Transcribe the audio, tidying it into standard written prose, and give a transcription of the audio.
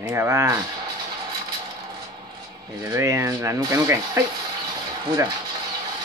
Venga, va. Que te doy en la nuca, nuca. ¡Ay! ¡Puta!